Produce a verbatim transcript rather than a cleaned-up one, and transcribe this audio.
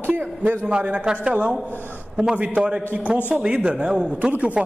Aqui mesmo na Arena Castelão, uma vitória que consolida, né, o, tudo que o Fortaleza